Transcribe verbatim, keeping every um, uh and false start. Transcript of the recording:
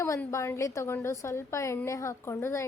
ಒಂದು ಬಾಣಲಿ ತೊಗೊಂಡು ಸ್ವಲ್ಪ ಎಣ್ಣೆ ಹಾಕ್ಕೊಂಡು.